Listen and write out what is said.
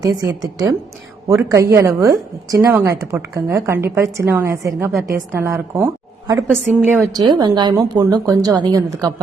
சேர்த்துட்டு ஒரு கையளவு சின்ன வெங்காயத்தை போட்டுக்கோங்க. கண்டிப்பாக சின்ன வெங்காயம் சேருங்க, அப்போ டேஸ்ட் நல்லாயிருக்கும். அடுப்பை சிம்லேயே வச்சு வெங்காயமும் பூண்டும் கொஞ்சம் வதங்கி வந்ததுக்கப்புறம்.